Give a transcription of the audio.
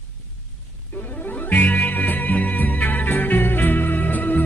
(no speech)